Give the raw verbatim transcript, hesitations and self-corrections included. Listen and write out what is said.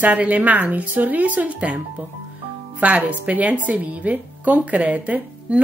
Usare le mani, il sorriso e il tempo. Fare esperienze vive, concrete,